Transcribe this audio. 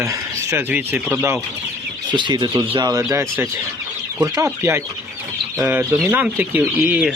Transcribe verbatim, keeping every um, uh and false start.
Ще звідси продав, сусіди тут взяли десять курчат, п'ять е, домінантиків і.